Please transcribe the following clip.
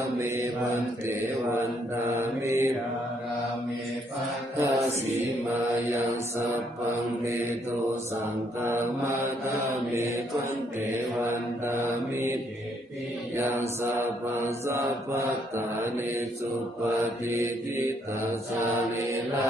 me bhante. Vandāmi ārāme baddhasīmāyaṃ sabbaṃ me dosaṃ khamatha me bhante. Vandāmi cetiyaṃ sabbaṃ sabbaṭṭhāne supatiṭṭhitaṃ sarīra